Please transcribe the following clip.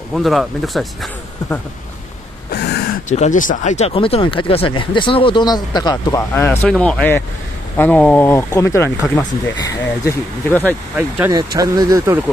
ゴンドラめんどくさいです。という感じでした。はい、じゃあコメント欄に書いてくださいね。で、その後どうなったかとか、そういうのも、コメント欄に書きますんで、ぜひ見てください。はい、じゃあね、チャンネル登録。